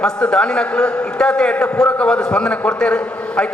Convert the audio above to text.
ಮಸ್ತ್ ದಾನಿನಕ್ಲು ಇಟ್ಟಾತೆ ಎಟ್ಟ ಪೂರಕವಾದ ಸ್ಪಂದನೆ ಕೊಡ್ತೇವೆ. ಆಯ್ತು.